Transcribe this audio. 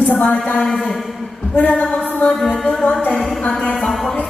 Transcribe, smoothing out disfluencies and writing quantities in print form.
สบายใจเลยสิเวลาเรามังสุมาเดือดเนื้อร้อนใจขึ้นมาแกสองคนไม่